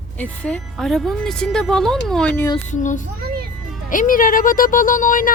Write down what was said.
Efe, arabanın içinde balon mu oynuyorsunuz? Emir, arabada balon oynar.